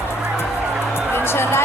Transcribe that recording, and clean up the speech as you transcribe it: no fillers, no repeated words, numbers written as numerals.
เรียนเชิญได้